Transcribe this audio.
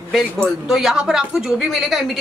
बिल्कुल, तो यहाँ पर आपको जो भी मिलेगा।